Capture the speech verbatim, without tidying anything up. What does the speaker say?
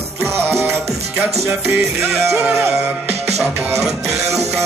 طلاب كتشافي ليام شطار الدير.